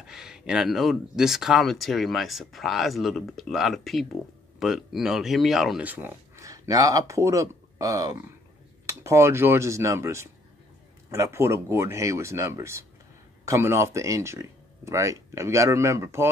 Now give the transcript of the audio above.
And I know this commentary might surprise a lot of people, but, you know, hear me out on this one. Now, I pulled up Paul George's numbers, and I pulled up Gordon Hayward's numbers coming off the injury, right? Now, we got to remember, Paul